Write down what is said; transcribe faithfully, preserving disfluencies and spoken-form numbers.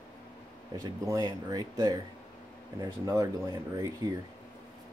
There's a gland right there, and there's another gland right here.